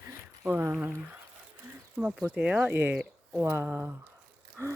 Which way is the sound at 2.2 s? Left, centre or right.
Centre.